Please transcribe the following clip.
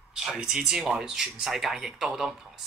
除此之外，全世界亦都好多唔同。